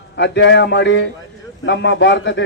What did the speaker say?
ಅಧ್ಯಯನ ಮಾಡಿ ನಮ್ಮ ಭಾರತ.